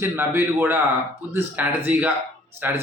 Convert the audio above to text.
నబీల్ కూడా కొద్ది స్ట్రాటజీగా.